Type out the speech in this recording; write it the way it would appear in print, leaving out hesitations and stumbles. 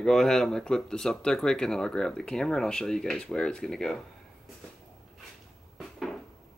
Go ahead, I'm going to clip this up there quick, and then I'll grab the camera and I'll show you guys where it's going to go.